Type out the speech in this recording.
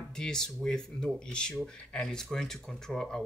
This with no issue, and it's going to control our